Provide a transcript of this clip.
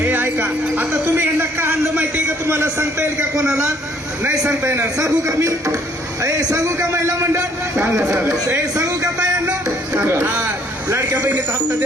हे ऐका, आता तुम्ही यांना का आणलं माहितीये का तुम्हाला? सांगता येईल का कोणाला? नाही सांगता येणार. सांगू का मी? ए, सांगू का महिला मंडळ? सांगा, सांगा. ए, सांगू का तायांनो? सांगा. हा, लाडक्या बहिणीचा हप्ता.